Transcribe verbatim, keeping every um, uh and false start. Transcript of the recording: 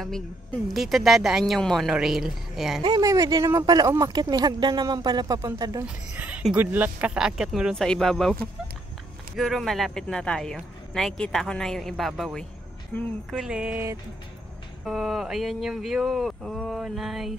Lamig. Dito dadaan yung monorail. Ayan. Ay, may pwede naman pala umakyat. May hagdan naman pala papunta doon. Good luck kakaakyat mo doon sa ibabaw. Siguro malapit na tayo. Nakikita ko na yung ibabaw eh. Hmm, kulit. Oh, ayan yung view. Oh, nice.